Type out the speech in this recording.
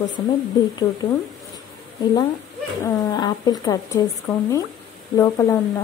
కోసమే బీట్రూట్ ఇలా Apple cut చేసుకొని లోపల ఉన్న.